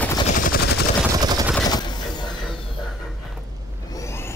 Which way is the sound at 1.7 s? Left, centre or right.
Centre.